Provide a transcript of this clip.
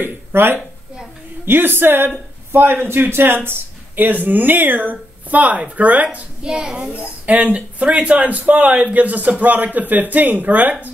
Right? Yeah. You said 5 2/10 is near 5, correct? Yes. And 3 times 5 gives us a product of 15, correct?